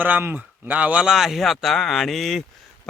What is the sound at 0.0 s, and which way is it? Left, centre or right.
Speech, right.